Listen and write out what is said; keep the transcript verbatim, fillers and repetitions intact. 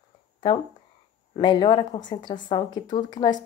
Então, melhora a concentração, que tudo que nós